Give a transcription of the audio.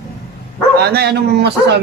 Nay, ano masasabi?